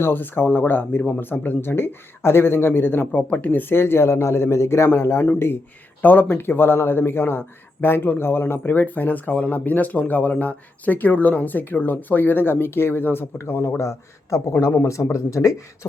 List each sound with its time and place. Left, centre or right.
0.0 s a man's voice: left
6.0 s a man's voice: left
13.7 s speech: left